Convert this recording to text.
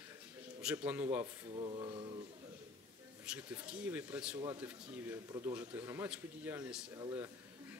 Вже планував жити в Києві, працювати в Києві, продовжити громадську діяльність, але